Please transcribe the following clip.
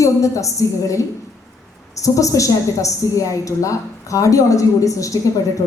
ഒന്ന് തസ്തികകളിൽ super speciality തസ്തികയായിട്ടുള്ള cardiology കൂടി സൃഷ്ടിക്കപ്പെട്ടിട്ടുണ്ട്.